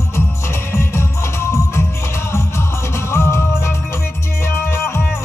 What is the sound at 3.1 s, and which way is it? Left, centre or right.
Music, left.